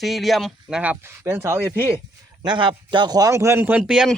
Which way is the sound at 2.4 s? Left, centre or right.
Right.